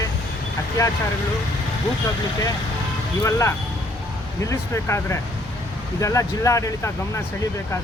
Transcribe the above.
ಅತ್ಯಾಚಾರಗಳು, ಭೂ ಕಬಳಿಕೆ ಇವೆಲ್ಲ ನಿಲ್ಲಿಸಬೇಕಾದ್ರೆ, ಇದೆಲ್ಲ ಜಿಲ್ಲಾಡಳಿತ ಗಮನ ಸೆಳೀಬೇಕಾದ್ರೆ.